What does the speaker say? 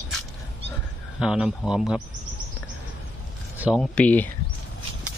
เอาน้ำหอมครับ2 ปี